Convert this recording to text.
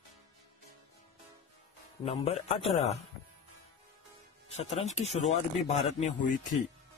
Number 18, शतरंज की शुरुआत भी भारत में हुई थी।